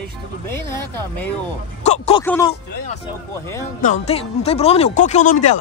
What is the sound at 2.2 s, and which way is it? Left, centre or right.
Speech, centre.